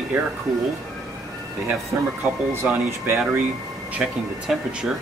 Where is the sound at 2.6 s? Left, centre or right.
Right.